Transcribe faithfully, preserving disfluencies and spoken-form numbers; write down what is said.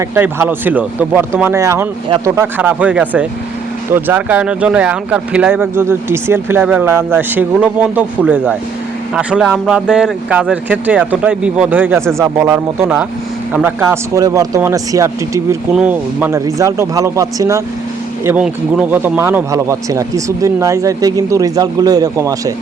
অনেকটাই ভালো ছিল, তো বর্তমানে এখন এতটা খারাপ হয়ে গেছে, তো যার কারণের জন্য এখনকার ফ্লাইব্যাগ যদি টিসিএল ফ্লাইব্যাগ লাগানো যায় সেগুলো পর্যন্ত ফুলে যায়। আসলে আমাদের কাজের ক্ষেত্রে এতটাই বিপদ হয়ে গেছে যা বলার মতো না। আমরা কাজ করে বর্তমানে সিআরটি টিভির কোনো মানে রেজাল্টও ভালো পাচ্ছি না এবং গুণগত মানও ভালো পাচ্ছি না। কিছুদিন নাই যাইতে কিন্তু রেজাল্টগুলো এরকম আসে।